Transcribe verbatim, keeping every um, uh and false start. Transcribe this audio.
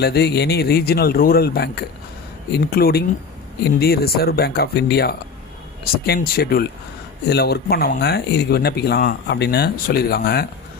அல்லது any regional rural bank including in the Reserve Bank of India Second Schedule, இதில் work பண்ணவங்க இதுக்கு விண்ணப்பிக்கலாம் அப்படின்னு சொல்லியிருக்காங்க.